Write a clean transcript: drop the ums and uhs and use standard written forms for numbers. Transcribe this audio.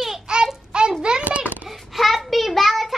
And then make happy Valentine's.